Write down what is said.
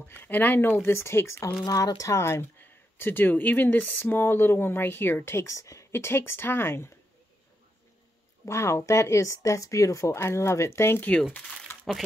And I know this takes a lot of time to do. Even this small little one right here takes time. Wow, that's beautiful. I love it. Thank you. Okay.